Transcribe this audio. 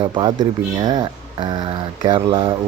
பார்த்துருப்பீங்க, கேரளா.